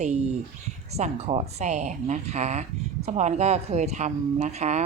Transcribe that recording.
ย์ สังเคราะห์แสงนะคะสมพรก็เคยทำนะคะ